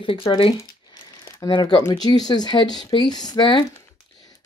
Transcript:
Figs ready. And then I've got Medusa's headpiece there.